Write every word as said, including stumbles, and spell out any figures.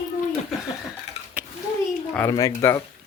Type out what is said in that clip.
আর Meghdad.